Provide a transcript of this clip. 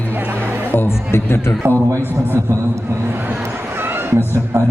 Of dignitary, our Vice Principal, Mr.